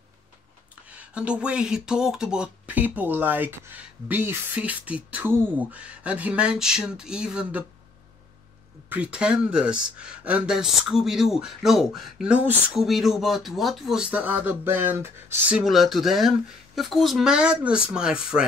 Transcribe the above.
And the way he talked about people like B-52, and he mentioned even the Pretenders, and then Scooby-Doo. No, no Scooby-Doo, but what was the other band similar to them? Of course, Madness, my friend.